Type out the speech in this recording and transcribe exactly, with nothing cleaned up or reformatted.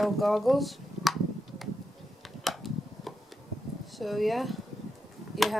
Goggles. So yeah, you have.